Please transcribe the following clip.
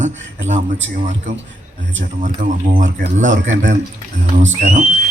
എല്ലാ അമ്മച്ചിമാർക്കും ചേട്ടന്മാർക്കും അമ്മമാർക്കും എല്ലാവർക്കും എന്റെ നമസ്കാരം.